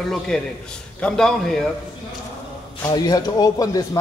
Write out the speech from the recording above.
Located. Come down here. You have to open this.